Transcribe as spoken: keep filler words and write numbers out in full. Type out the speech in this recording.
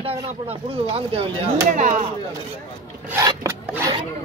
அப்புறம் நான் கொடுக்க வாங்க தேவையில்லையா? இல்லடா.